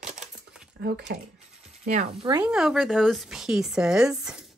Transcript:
Okay, now bring over those pieces.